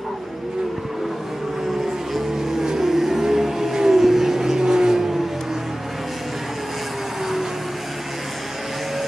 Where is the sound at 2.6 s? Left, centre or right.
Centre.